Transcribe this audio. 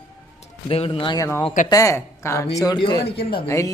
ഇത് ഇവിടുന്ന് വാങ്ങിയാ? നോക്കട്ടെ, കാണിച്ചു കൊടുക്ക്. കാണിക്കണ്ട.